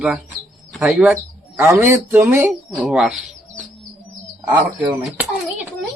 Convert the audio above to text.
থাকবে আমি, তুমি, বাস, আর কেউ নেই। আমি তুমি।